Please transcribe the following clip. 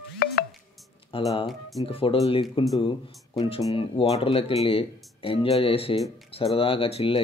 అలా ఇంకా ఫోటోలు దిక్కుంటూ కొంచెం వాటర్లోకి వెళ్ళి ఎంజాయ్ చేసి సరదాగా చిల్.